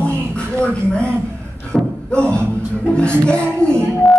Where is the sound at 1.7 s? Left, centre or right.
Centre.